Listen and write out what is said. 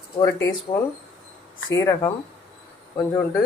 1 teaspoon சீரகம், கொஞ்சோண்டு.